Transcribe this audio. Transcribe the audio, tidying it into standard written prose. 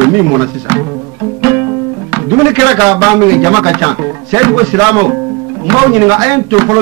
Min mɔna sisan, dumuni kɛra k'a ban min kɛ, jama ka ca. Seyidu ko silamɛw, n b'aw ɲininka, a ye n to fɔlɔ.